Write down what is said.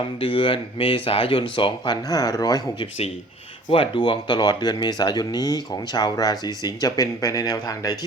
เดือนเมษายน 2564 ว่าดวงตลอดเดือนเมษายนนี้ของชาวราศีสิงห์จะเป็นไปในแนวทางใดที่